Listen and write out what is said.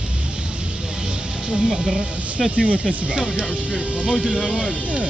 لازم واحد 6 تيوات ولا 7. ترجع وش بيك ما يدير لها والو.